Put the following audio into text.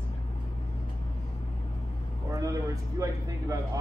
Or in other words, if you like to think about